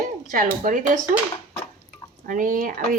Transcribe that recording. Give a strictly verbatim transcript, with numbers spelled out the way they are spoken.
ચાલુ કરી દઈશું અને આવી.